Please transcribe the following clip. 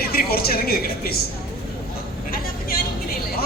ഇത്തിരി കുറച്ച് ഇറങ്ങി നിൽക്കണം പ്ലീസ്. അല്ല, അപ്പൊ ഞാൻ ഇങ്ങനെയല്ലേ?